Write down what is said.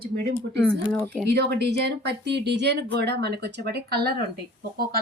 Medium బుటీస్. ఇది ఒక design. ప్రతి డిజైన్ కూడా మనకు వచ్చేపటి కలర్ ఉంటాయి. ఒక్కో.